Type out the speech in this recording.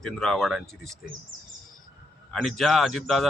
जितेंद्र आव्हाडांची दिसते. आणि ज्या अजितदादा.